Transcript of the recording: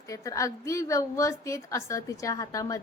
तर अगदी व्यवस्थित असं तिच्या हातामध्ये.